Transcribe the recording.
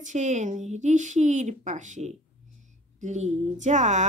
ঋষির পাশে। লিজা।